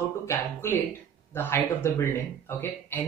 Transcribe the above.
How to calculate the height of the building, okay?